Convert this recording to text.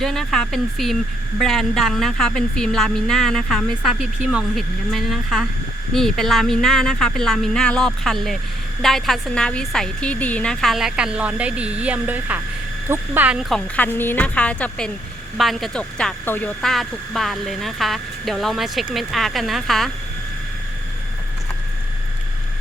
ด้วยนะคะ เป็นฟิล์มแบรนด์ดังนะคะ เป็นฟิล์มลามิน่านะคะ ไม่ทราบพี่ๆมองเห็นกันไหมนะคะ นี่เป็นลามิน่านะคะ เป็นลามิน่ารอบคันเลย ได้ทัศนวิสัยที่ดีนะคะ และกันร้อนได้ดีเยี่ยมด้วยค่ะ ทุกบานของคันนี้นะคะ จะเป็นบานกระจกจากโตโยต้าทุกบานเลยนะคะ เดี๋ยวเรามาเช็คเม็ดอาร์คกันนะคะ